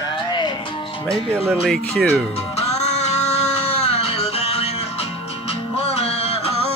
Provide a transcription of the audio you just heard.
Maybe a little EQ.